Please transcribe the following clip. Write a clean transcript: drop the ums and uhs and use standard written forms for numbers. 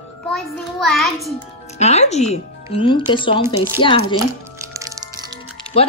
Pois o arde. Arde? Pessoal, não tem esse arde, hein? Bora.